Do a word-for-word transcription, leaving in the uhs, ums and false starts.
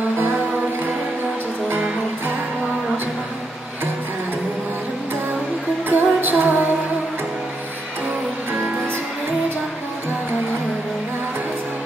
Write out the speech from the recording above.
우리를 가지도 못하고 오지만 다른 아름다운 꿈결처럼 우리 그대 손을 잡고 밤하늘을 날아서.